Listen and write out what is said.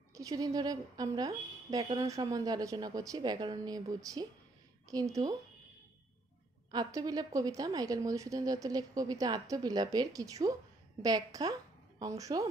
কিছুদিন ধরে আমরা ব্যাকরণ সম্বন্ধে আলোচনা করছি, ব্যাকরণ নিয়ে বুঝছি, কিন্তু আত্মবিলাপ কবিতা, মাইকেল মধুসূদন দত্তের লেখা কবিতা আত্মবিলাপের কিছু ব্যাখ্যা অংশ।